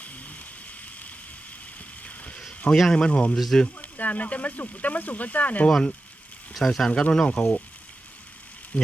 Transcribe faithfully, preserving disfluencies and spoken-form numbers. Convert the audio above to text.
เอาย่างให้มันหอมซื่อ จ้าแม่แต่มันสุกแต่มันสุกก็จ้าเนี่ย ๆเพราะว่าสายสารกับน้องๆเขา